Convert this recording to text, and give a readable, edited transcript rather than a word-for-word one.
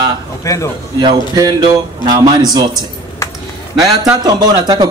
Upendo. Ya upendo na amani zote. Na ya tatu ambayo nataka.